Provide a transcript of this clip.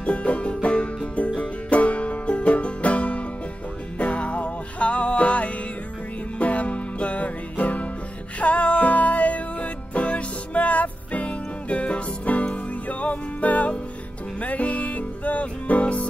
Now how I remember you, how I would push my fingers through your mouth to make those muscles.